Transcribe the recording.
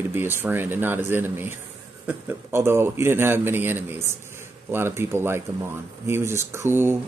To be his friend and not his enemy. Although he didn't have many enemies. A lot of people liked Amon. He was just cool.